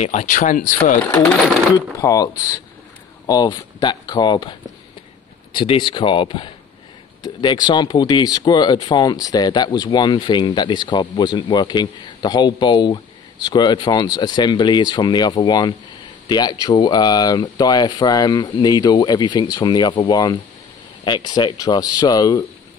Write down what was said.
I transferred all the good parts of that carb to this carb. The example, the squirt advance there, that was one thing that this carb wasn't working. The whole bowl squirt advance assembly is from the other one. The actual diaphragm, needle, everything's from the other one, etc. So